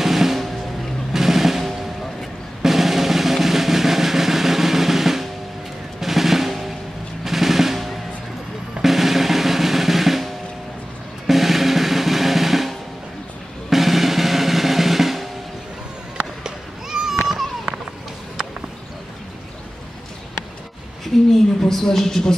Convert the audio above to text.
W imieniu posła Rzeczypospolitej.